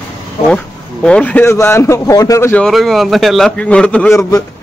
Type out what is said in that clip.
Order ചെയ്ത സാധനം ഹോണ്ടയുടെ ഷോറൂമിൽ വന്ന് എല്ലാവർക്കും കൊടുത്ത് തീർത്ത്.